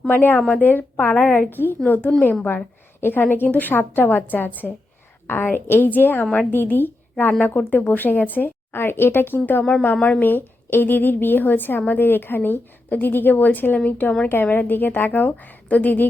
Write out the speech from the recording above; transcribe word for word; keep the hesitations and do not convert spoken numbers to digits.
মানে আমাদের পাড়ার আর কি নতুন মেম্বার। এখানে কিন্তু সাতটা বাচ্চা আছে। আর এই যে আমার দিদি রান্না করতে বসে গেছে। আর এটা কিন্তু আমার মামার মেয়ে, এই দিদির বিয়ে হয়েছে আমাদের এখানেই। তো দিদিকে বলছিলাম একটু আমার ক্যামেরার দিকে তাকাও, তো দিদি।